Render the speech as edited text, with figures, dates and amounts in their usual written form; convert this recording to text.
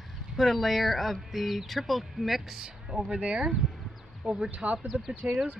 Put a layer of the triple mix over there, over top of the potatoes.